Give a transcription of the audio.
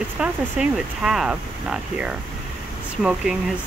It's not the same with Tab not here, smoking his